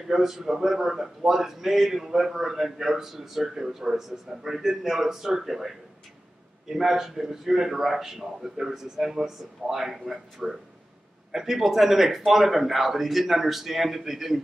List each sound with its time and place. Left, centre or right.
0.1 s a man's voice: centre